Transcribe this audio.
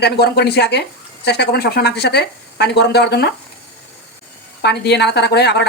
আমি গরম করে নিছি আগে। চেষ্টা করবেন সবসময় মাংসের সাথে পানি গরম দেওয়ার জন্য। পানি দিয়ে নাড়াচাড়া করে আবার।